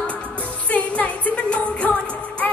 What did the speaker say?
สีไหนที่เป็นมงคล